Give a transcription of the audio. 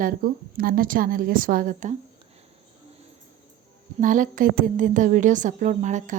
ಎಲ್ಲರಿಗೂ ನನ್ನ ಚಾನಲ್ಗೆ ಸ್ವಾಗತ. 4-5 ದಿನದಿಂದ ವೀಡಿಯೋಸ್ ಅಪ್ಲೋಡ್ ಮಾಡೋಕ್ಕಾಗಿಲ್ಲ.